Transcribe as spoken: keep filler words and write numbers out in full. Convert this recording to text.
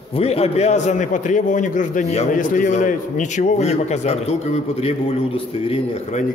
Вы Какой обязаны по требованию гражданина, если являетесь. Ничего вы, вы не показали. Как только вы потребовали удостоверения, охранник.